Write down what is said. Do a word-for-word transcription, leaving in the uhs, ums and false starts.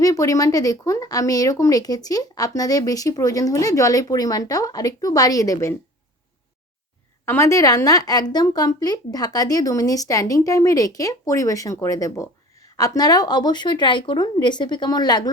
পরিমাণটা দেখুন, আমি এরকম রেখেছি। আপনাদের বেশি প্রয়োজন হলে জলের পরিমাণটাও আরেকটু বাড়িয়ে দেবেন। আমাদের রান্না একদম কমপ্লিট। ঢাকা দিয়ে দু মিনিট স্ট্যান্ডিং টাইমে রেখে পরিবেশন করে দেব। আপনারাও অবশ্যই ট্রাই করুন। রেসিপি কেমন লাগলো?